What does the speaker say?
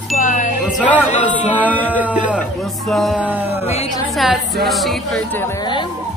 What's up? What's up? What's up? We just had sushi for dinner.